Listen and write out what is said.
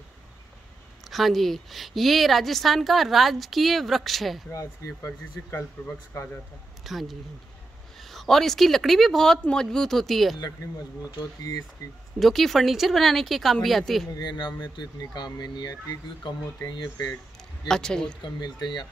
हाँ जी, ये राजस्थान का राजकीय वृक्ष है। राजकीय वृक्ष, जिसे कल्प वृक्ष कहा जाता है। हाँ जी, हाँ जी। और इसकी लकड़ी भी बहुत मजबूत होती है। लकड़ी मजबूत होती है इसकी, जो कि फर्नीचर बनाने के काम भी आती है। फर्नीचर वगैरह में तो इतनी काम में नहीं आती है क्योंकि कम होते हैं ये पेड़, ये अच्छा जी। बहुत कम मिलते हैं यहाँ।